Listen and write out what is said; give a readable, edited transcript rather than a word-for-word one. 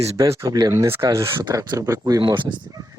Без проблем, не скажеш, що трактор бракує мощності.